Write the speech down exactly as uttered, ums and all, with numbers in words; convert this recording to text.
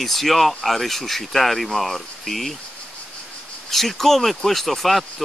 Iniziò a risuscitare i morti, siccome questo fatto